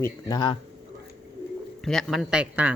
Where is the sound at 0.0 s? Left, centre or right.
Centre.